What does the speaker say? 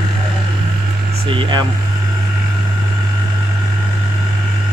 4 แอมป์